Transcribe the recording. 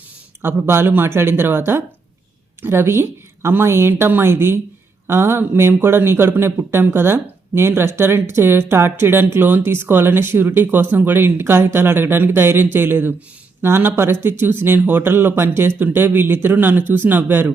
అప్పుడు బాలు మాట్లాడిన తర్వాత రవి, అమ్మ ఏంటమ్మా ఇది, మేము కూడా నీ కడుపునే పుట్టాం కదా, నేను రెస్టారెంట్ స్టార్ట్ చేయడానికి లోన్ తీసుకోవాలనే షూరిటీ కోసం కూడా ఇంటి కాగితాలు అడగడానికి ధైర్యం చేయలేదు. నాన్న పరిస్థితి చూసి నేను హోటల్లో పనిచేస్తుంటే వీళ్ళిద్దరూ నన్ను చూసి నవ్వారు.